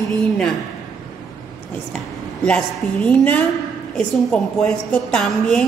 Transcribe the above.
Aspirina. Ahí está. La aspirina es un compuesto también.